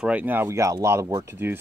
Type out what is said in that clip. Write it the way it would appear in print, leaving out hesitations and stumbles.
Right now, we got a lot of work to do.